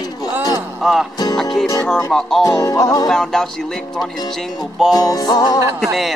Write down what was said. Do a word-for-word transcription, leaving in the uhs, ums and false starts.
Uh, I gave her my all, but I found out she licked on his jingle balls. Man.